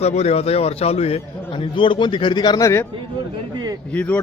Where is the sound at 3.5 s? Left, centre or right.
Right.